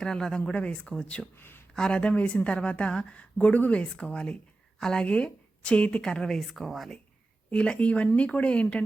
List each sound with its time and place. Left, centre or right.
0.0 s speech: centre
1.4 s speech: left
1.7 s a woman's voice: centre
7.5 s a woman's voice: centre